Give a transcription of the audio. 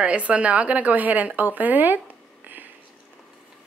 Alright, so now I'm gonna go ahead and open it.